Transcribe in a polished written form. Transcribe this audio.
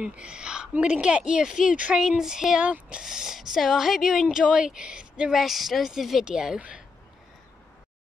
I'm going to get you a few trains here, so I hope you enjoy the rest of the video.